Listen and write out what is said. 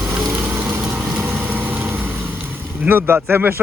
Ну да, це ми.